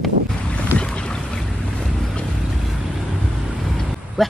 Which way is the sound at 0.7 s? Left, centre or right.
Left.